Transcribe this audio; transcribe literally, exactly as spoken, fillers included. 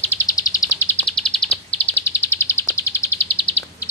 (no speech)